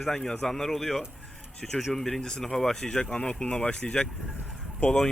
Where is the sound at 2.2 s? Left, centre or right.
Centre.